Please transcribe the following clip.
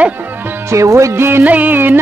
چې ودینۍ.